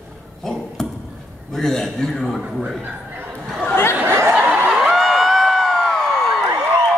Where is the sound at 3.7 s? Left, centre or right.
Left.